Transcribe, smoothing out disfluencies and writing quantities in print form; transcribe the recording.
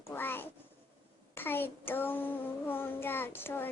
ไว้ ไผ่ตรงคงอยากทน